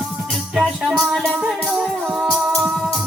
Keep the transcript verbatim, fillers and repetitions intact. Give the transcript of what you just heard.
രുദ്രാക്ഷമാലകളോ.